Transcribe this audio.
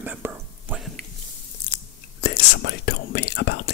Remember when somebody told me about